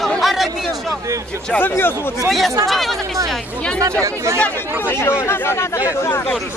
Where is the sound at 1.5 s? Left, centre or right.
Left.